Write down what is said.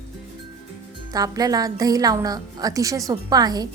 तर आपल्याला दही लावणं अतिशय सोपं आहे.